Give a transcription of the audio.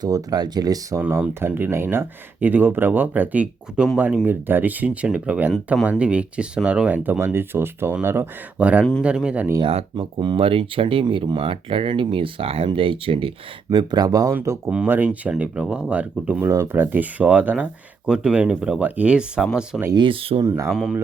స్తోత్రాలు చెల్లిస్తున్నాం తండ్రి నైనా. ఇదిగో ప్రభా, ప్రతి కుటుంబాన్ని మీరు దర్శించండి ప్రభా. ఎంతమంది వీక్షిస్తున్నారో, ఎంతమంది చూస్తూ ఉన్నారో వారందరి మీద నీ ఆత్మ కుమ్మరించండి. మీరు మాట్లాడండి, మీరు సహాయం దయచేయండి, మీ ప్రభావంతో కుమ్మరించండి ప్రభా. వారి కుటుంబంలో ప్రతి శోధన కొట్టివేయండి ప్రభా. ఏ సమస్య యేసు నామంలో.